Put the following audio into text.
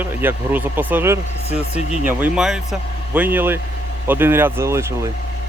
Як грузопасажир, сидіння виймаються, вийняли, один ряд залишили.